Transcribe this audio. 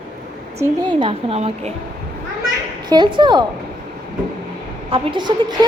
চিনেই না এখন আমাকে। খেলছো আপিটার সাথে?